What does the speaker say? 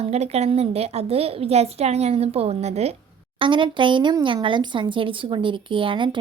പങ്കെടുക്കണമെന്നുണ്ട്. അത് വിചാരിച്ചിട്ടാണ് ഞാനിന്ന് പോകുന്നത്. അങ്ങനെ ട്രെയിനും ഞങ്ങളും സഞ്ചരിച്ചു കൊണ്ടിരിക്കുകയാണ്.